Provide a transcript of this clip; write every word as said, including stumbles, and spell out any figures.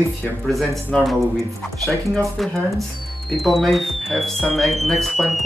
Lithium presents normally with shaking of the hands. People may have some unexplained.